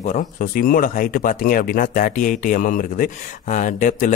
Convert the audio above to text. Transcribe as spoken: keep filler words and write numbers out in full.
போகிறோம். So சிம்மோட height பார்த்தீங்க அப்படின்னா தேர்ட்டி எயிட் எம்எம் இருக்குது. டெப்த்.